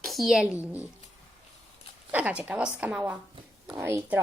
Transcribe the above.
Chiellini. Taka ciekawostka mała. No i trochę.